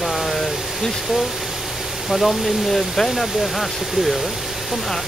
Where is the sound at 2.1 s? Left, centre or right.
Centre.